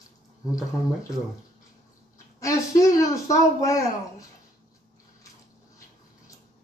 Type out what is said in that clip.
I don't think I'm ready though. And seasoned so well.